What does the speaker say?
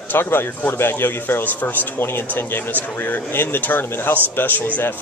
Talk about your quarterback, Yogi Ferrell's first 20-10 game in his career in the tournament. How special is that?